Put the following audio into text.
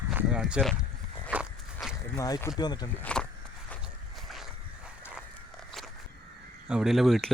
ഞാൻ കാണിച്ചു തരാം. ഒരു നായ്ക്കുട്ടി വന്നിട്ടുണ്ട്. അവിടെയുള്ള വീട്ടിൽ.